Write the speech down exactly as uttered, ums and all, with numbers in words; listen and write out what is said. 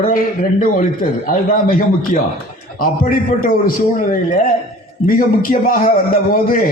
குரல் ரெண்டும் ஒலித்தது. அதுதான் மிக முக்கியம். அப்படிப்பட்ட ஒரு சூழ்நிலையில மிக முக்கியமாக வந்தபோது.